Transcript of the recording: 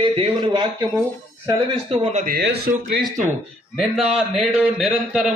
దేవుని వాక్యము సెలవిస్తూ ఉన్నది. యేసు క్రీస్తు నిన్న నేడు నిరంతరం.